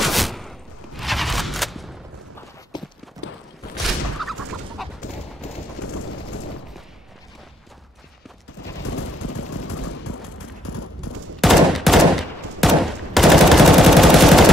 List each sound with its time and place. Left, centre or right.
0.0 s a sound: centre
2.7 s clip-clop: centre
3.2 s walk: left
4.2 s chicken: centre
9.2 s machine gun: left
11.4 s gunshot: centre